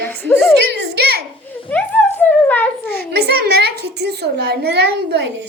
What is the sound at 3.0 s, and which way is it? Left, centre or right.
A child's voice, right.